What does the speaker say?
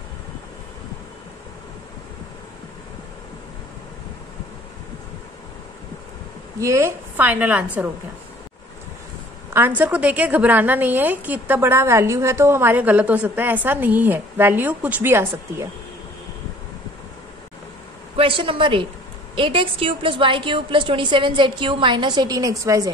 ये final answer हो गया। आंसर को देख के घबराना नहीं है कि इतना बड़ा वैल्यू है तो हमारे गलत हो सकता है, ऐसा नहीं है, वैल्यू कुछ भी आ सकती है। Question number 8, 8x cube plus y cube plus 27z cube minus 18xyz।